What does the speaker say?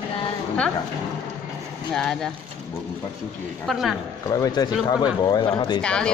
Hah? Nggak ada. Pernah. 各位这是较尾无的啦， Sekali.